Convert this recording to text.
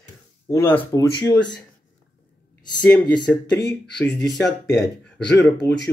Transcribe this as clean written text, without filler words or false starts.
У нас получилось 73,65. Жира получилось.